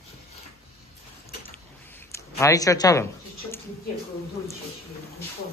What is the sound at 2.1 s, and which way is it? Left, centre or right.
Speech, centre.